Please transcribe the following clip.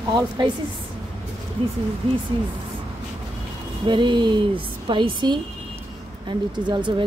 All spices. This is very spicy and it is also very.